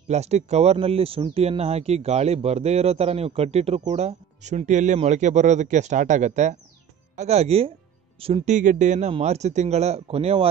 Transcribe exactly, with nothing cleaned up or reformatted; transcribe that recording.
Plastic ಕವರ್ನಲ್ಲಿ ಶುಂಠಿಯನ್ನು ಹಾಕಿ ಗಾಳಿ ಬರದೇ ಇರೋ ಥರ ನೀವು ಕಟ್ಟಿಟ್ರೂ ಕೂಡ ಶುಂಠಿಯಲ್ಲಿ ಮೊಳಕೆ ಬರೋದಕ್ಕೆ ಸ್ಟಾರ್ಟ್ ಆಗುತ್ತೆ. ಹಾಗಾಗಿ ಶುಂಠಿ ಗೆಡ್ಡೆಯನ್ನು ಮಾರ್ಚ್ ತಿಂಗಳ ಕೊನೆಯ ವಾರ.